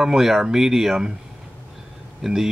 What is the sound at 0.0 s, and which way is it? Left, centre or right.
Speech, centre.